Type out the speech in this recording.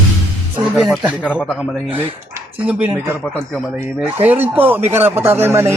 Sino May karapatan ka manahimik. Sino May karapatan ka manahimik. Kayo rin po, may karapatan kayo manahimik.